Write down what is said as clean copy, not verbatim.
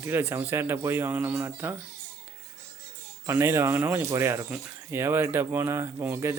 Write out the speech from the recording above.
இல்லை சம்சார்கிட்ட போய் வாங்கினோம்னா தான் பண்ணையில் வாங்கினா கொஞ்சம் குறையா இருக்கும். வியாபாரிகிட்ட போனால் இப்போ உங்களுக்கே.